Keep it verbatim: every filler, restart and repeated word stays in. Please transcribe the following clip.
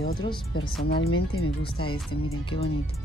Otros, personalmente me gusta este, miren qué bonito.